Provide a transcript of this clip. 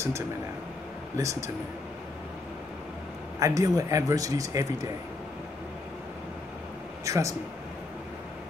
Listen to me now. Listen to me. I deal with adversities every day. Trust me.